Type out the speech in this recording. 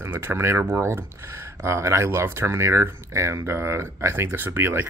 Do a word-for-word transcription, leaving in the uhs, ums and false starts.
In the Terminator world. Uh, and I love Terminator, and uh, I think this would be like